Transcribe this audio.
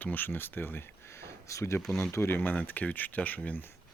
Тому що не встиглий. Судя по натурі, в мене таке відчуття, що він.